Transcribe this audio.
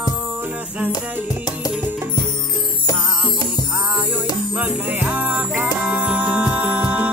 Na sandali habang tayo'y magkayakap.